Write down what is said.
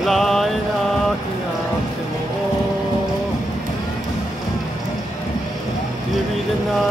笑えなくなっても指で。